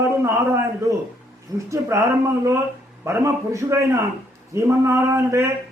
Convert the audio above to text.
నారాయణుడు. సృష్టి ప్రారంభంలో పరమ పురుషుడైన శ్రీమన్నారాయణుడే.